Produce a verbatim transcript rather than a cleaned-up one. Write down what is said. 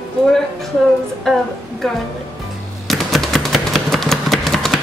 Four cloves of garlic.